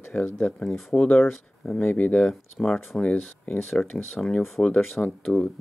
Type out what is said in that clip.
It has that many folders, and maybe the smartphone is inserting some new folders onto